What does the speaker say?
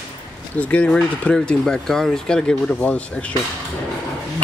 Just getting ready to put everything back on. We just got to get rid of all this extra.